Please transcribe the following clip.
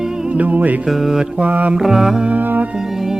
ด้วยเกิดความรัก